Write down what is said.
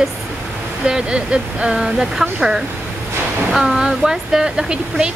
The counter. Once the heat plate.